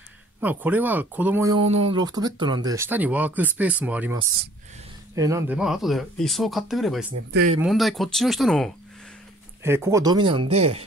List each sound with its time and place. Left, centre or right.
0.4 s speech: centre